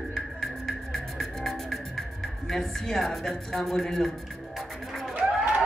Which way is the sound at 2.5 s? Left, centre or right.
Centre.